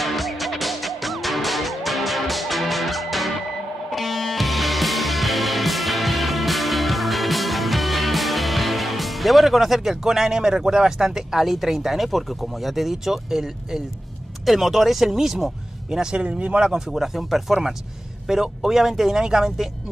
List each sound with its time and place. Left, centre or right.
0.0 s music: centre
14.4 s speech: centre
16.3 s speech: right
16.7 s speech: centre